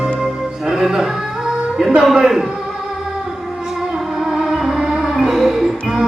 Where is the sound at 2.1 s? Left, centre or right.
Centre.